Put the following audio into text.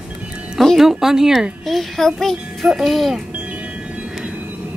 Oh, no, on here. He help me put me here.